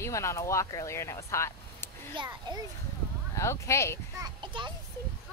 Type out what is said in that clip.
You went on a walk earlier and it was hot. Yeah, it was hot. Okay. But it doesn't seem